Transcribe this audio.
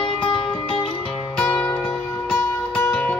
(no speech)